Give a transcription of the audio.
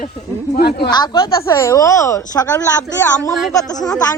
আর কইতাছে ও সকালবেলা আপনি আম্মু আম্মু করতেছে না।